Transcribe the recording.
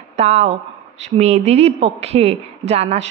তাও মেয়েদেরই পক্ষে জানা।